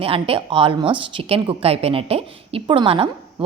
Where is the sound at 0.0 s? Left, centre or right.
Right.